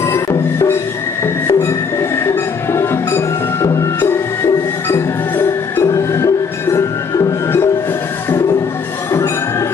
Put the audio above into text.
(no speech)